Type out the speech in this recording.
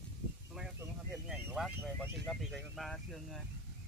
Hôm nay em xuống hoàn thiện hình ảnh của bác về quá trình lắp cái giấy ba xương.